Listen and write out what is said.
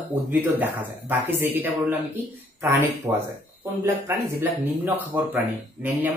উদ্ভিদত দেখা যায়। বাকী যিকেইটা পঢ়িলো আমি কি প্ৰাণীত পোৱা যায়। কোনবিলাক প্ৰাণী? যিবিলাক নিম্ন খাপৰ প্ৰাণী, মেইনলি।